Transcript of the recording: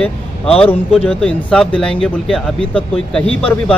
और उनको जो है तो इंसाफ दिलाएंगे बोल के अभी तक कोई कहीं पर भी बात।